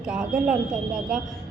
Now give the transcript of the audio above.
ಆಗಲ್ಲ ಅಂತಂದಾಗ.